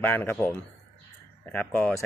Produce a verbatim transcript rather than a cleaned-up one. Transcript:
บ้านครับผม นะครับก็